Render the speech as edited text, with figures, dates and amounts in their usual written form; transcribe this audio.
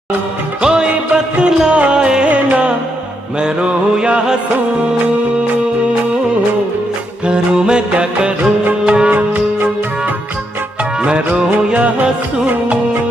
कोई बतलाए ना, मैं रोऊं या हंसूं, करूं मैं क्या करूं, मैं रोऊं या हंसूं।